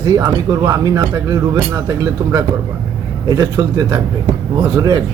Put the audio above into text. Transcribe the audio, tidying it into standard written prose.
আমি করব, আমি না থাকলে রুবেল, না থাকলে তোমরা করবা, এটা চলতে থাকবে বছরে এক।